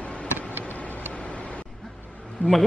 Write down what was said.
Bu mag.